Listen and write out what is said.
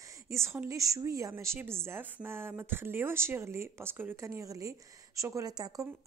يسخن لي شوية ماشي بزاف، ما تخليوهش يغلي parce que لو كان يغلي الشوكولا تاعكم.